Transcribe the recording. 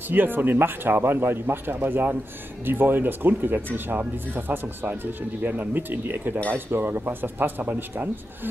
Von den Machthabern, weil die Machthaber sagen, die wollen das Grundgesetz nicht haben, die sind verfassungsfeindlich und die werden dann mit in die Ecke der Reichsbürger gepasst. Das passt aber nicht ganz.